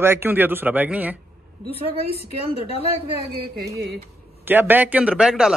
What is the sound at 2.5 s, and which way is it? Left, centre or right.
Speech, left.